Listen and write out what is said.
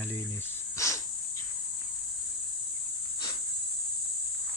Malinis.